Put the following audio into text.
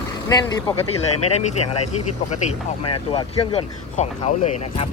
แน่นดีปกติเลยไม่ได้มีเสียงอะไรที่ผิดปกติออกมาตัวเครื่องยนต์ของเขาเลยนะครับ